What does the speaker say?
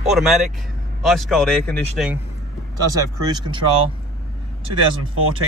Automatic, ice cold air conditioning, does have cruise control. 2014.